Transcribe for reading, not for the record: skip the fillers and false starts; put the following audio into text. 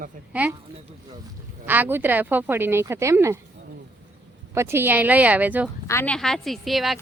હે, આ કૂતરા ફફડી નાખ્યા તેમ ને પછી અહીં લઈ આવે. જો આને હાચી સેવા.